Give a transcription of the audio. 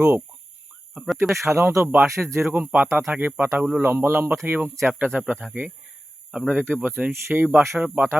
রোগ। আপনার সাধারণত বাঁশের যেরকম পাতা থাকে, পাতাগুলো লম্বা লম্বা থাকে এবং চ্যাপ্টা চ্যাপ্টা থাকে, আপনারা দেখতে পাচ্ছেন সেই বাঁশের পাতা।